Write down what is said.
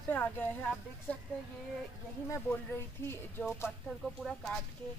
पे आ गए हैं, आप देख सकते हैं, ये यही मैं बोल रही थी जो पत्थर को पूरा काट के।